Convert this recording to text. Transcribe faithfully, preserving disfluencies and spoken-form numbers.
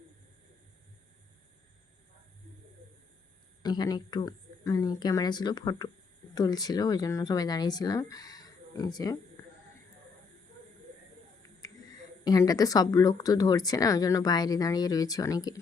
এখানে একটু মানে ক্যামেরা ছিল, ফটো তুলছিল, ওই জন্য সবাই দাঁড়িয়েছিলাম। এই যে এখানটাতে সব লোক তো ধরছে না, ওই জন্য বাইরে দাঁড়িয়ে রয়েছে অনেকে।